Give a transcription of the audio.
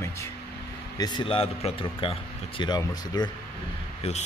Esse lado para trocar, para tirar o amortecedor, eu